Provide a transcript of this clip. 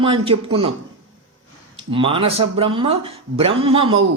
అని చెప్పుకున్నాం. మానస బ్రహ్మ బ్రహ్మమౌ.